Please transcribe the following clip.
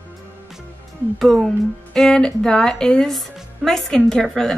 Boom. And that is my skincare for the